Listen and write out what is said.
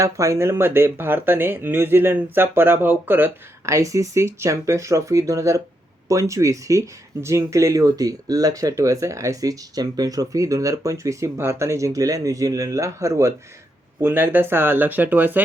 फायनलमध्ये भारताने न्यूझीलंडचा पराभव करत ICC champions trophy 2025 ही जिंकलेली होती. लक्षात ठेवायचं आहे, ICC champions trophy 2025 ही भारताने जिंकलेली आहे न्यूझीलंडला हरवत. पुन्हा एकदा लक्षात ठेवायचं आहे.